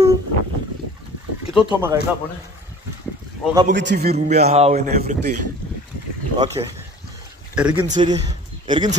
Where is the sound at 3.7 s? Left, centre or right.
Right.